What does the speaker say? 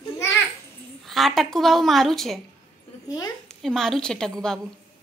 ହଁ, ଟକ୍କୁ ବାବୁ ମାରୁଛେ। ଏ ମାରୁଛେ ଟକ୍କୁ ବାବୁ।